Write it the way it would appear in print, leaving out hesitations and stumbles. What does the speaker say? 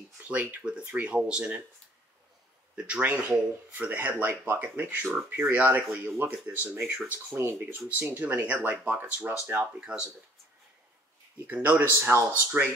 Plate with the three holes in it, the drain hole for the headlight bucket. Make sure periodically you look at this and make sure it's clean, because we've seen too many headlight buckets rust out because of it. You can notice how straight